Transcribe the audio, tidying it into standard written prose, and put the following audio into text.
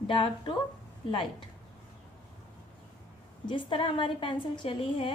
Dark to light. जिस तरह हमारी पेंसिल चली है।